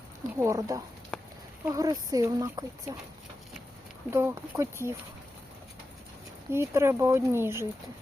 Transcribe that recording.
Горда, агресивна киця до котів. Їй треба одній жити.